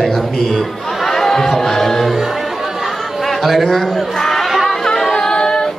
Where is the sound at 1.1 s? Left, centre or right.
Centre.